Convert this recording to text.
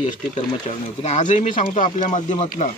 ST कर्मचाऱ्यांनी होती. आजही मी सांगतो आपल्या माध्यमातून.